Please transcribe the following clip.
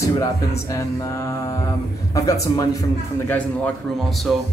See what happens. And I've got some money from the guys in the locker room also.